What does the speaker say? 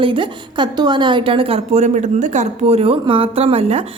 ഇത് കത്തുവാനായിട്ടാണ് കർപ്പൂരം ഇടുന്നത്. കർപ്പൂരവും മാത്രമല്ല